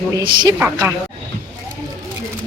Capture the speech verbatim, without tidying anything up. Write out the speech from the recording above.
বেশি পাকা।